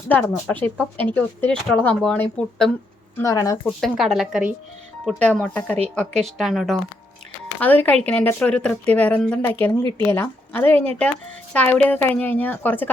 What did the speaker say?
ഇതായിരുന്നു. പക്ഷേ ഇപ്പം എനിക്ക് ഒത്തിരി ഇഷ്ടമുള്ള സംഭവമാണ് ഈ പുട്ടും എന്ന് പറയുന്നത്. പുട്ടും കടലക്കറി, പുട്ട് മുട്ടക്കറി ഒക്കെ ഇഷ്ടമാണ് കേട്ടോ. അതൊരു കഴിക്കണതിന്റെ അത്ര ഒരു തൃപ്തി വേറെ എന്തുണ്ടാക്കിയാലും കിട്ടിയില്ല. അത് കഴിഞ്ഞിട്ട് ചായ കുടിയൊക്കെ കഴിഞ്ഞ് കഴിഞ്ഞാൽ കുറച്ച്.